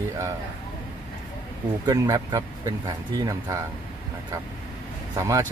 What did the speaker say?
Google Map ครับเป็นแผนที่นำทางนะครับ สามารถ